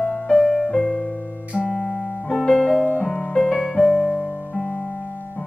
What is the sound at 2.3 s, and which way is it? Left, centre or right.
Piano, centre.